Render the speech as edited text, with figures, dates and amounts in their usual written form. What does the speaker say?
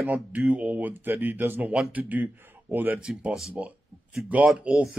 Cannot do or that he does not want to do or that's impossible. To God, all